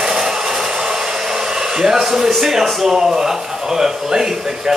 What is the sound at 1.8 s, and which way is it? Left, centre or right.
Speech, centre.